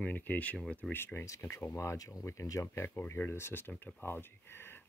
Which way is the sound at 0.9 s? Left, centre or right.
Left.